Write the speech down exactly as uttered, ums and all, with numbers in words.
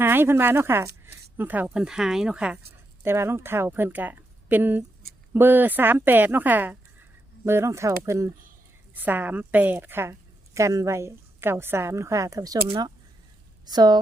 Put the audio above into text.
หายเพิ่นว่าเนาะค่ะรองเท้าเพิ่นหายเนาะค่ะ แต่ว่ารองเท้าเพิ่นกะเป็นเบอร์สามแปดเนาะค่ะ เบอร์รองเท้าเพิ่น สามแปดค่ะ กันไว้เก้าสามเนาะค่ะท่านผู้ชมเนาะ สอง